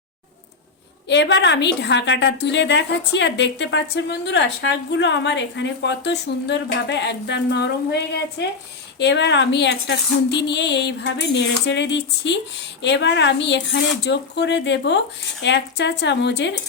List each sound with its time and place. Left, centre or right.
1.0 s a woman's voice: left